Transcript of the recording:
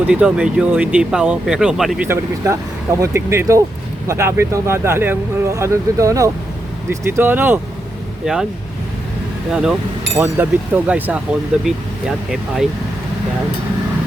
Dito medyo hindi pa oh, pero manipis na manipis na. Kamuntik na ito. Malapit na madali ang ano dito ano. This dito ano. Yan. Yan oh. Honda Beat to guys ha, Honda Beat. Yan, FI. Yan.